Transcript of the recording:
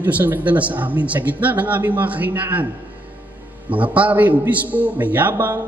Diyos ang nagdala sa amin sa gitna ng aming mga kahinaan. Mga pare, obispo, may yabang.